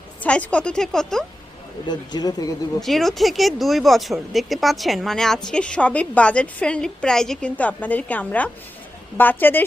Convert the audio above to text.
Size কত থেকে কত? এটা 0 থেকে 2 বছর। 0 থেকে 2 বছর। দেখতে পাচ্ছেন, মানে আজকে সবই বাজেট ফ্রেন্ডলি প্রাইজে কিন্তু আপনাদেরকে আমরা বাচ্চাদের।